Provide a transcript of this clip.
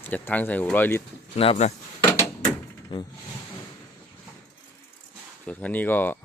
จัดทางใส่600 ลิตรนะครับนะ ส่วนคันนี้ก็